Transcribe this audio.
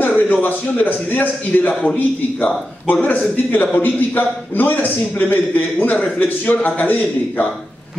Renovación de las ideas y de la política. Volver a sentir que la política no era simplemente una reflexión académica.